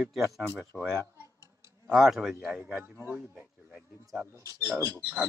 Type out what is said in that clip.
Station पे सोया, 8 बजे आई गाड़ी में, वही बैठे गाड़ी में चालो, सब भूखा।